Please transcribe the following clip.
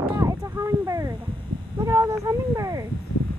Yeah, it's a hummingbird. Look at all those hummingbirds.